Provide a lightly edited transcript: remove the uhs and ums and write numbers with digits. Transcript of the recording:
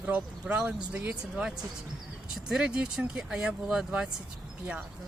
Європу. Брали, здається, 24 дівчинки, а я була 25.